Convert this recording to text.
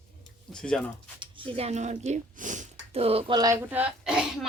সিজানো। সিজানো আর কি। তো কলাই গোটা।